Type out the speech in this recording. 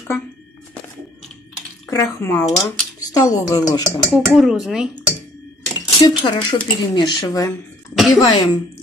Крахмала, столовая ложка. Кукурузный. Все хорошо перемешиваем. Вливаем.